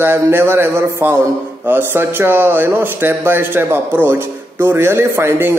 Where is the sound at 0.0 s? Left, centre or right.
Right.